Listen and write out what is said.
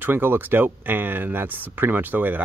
Twinkle looks dope, and that's pretty much the way that